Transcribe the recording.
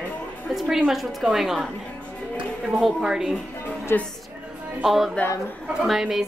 That's pretty much what's going on. We have a whole party. Just all of them. My amazing.